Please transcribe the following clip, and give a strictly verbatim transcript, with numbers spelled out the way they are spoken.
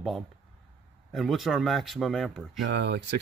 Bump. And what's our maximum amperage? Uh, like six.